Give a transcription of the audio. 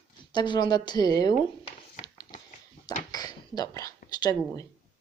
Tak wygląda tył. Tak, dobra, szczegóły.